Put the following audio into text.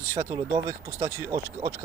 Świateł LEDowych w postaci oczka.